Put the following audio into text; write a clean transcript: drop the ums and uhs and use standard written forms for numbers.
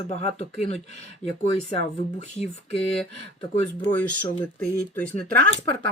Багато кинуть якоїсь вибухівки, такої зброї, що летить. Тобто не транспортом.